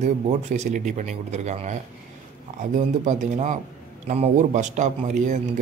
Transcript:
Boat facility பண்ணி கொடுத்துருக்காங்க. அது வந்து பார்த்திங்கன்னா நம்ம ஊர் பஸ் ஸ்டாப் மாதிரியே இங்கே.